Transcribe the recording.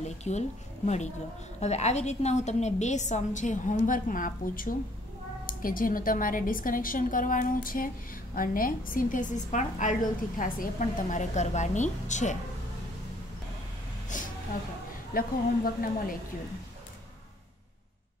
Molecule મળી ગયો. હવે આવી રીતના હું તમને બે સમ છે હોમવર્કમાં આપું છું કે જેનું તમારે ડિસ્કનેક્શન કરવાનું છે અને સિન્થેસિસ પણ આલ્ડોલથી થશે, એ પણ તમારે કરવાની છે. ઓકે, લખો હોમવર્કના મોલેક્યુલ.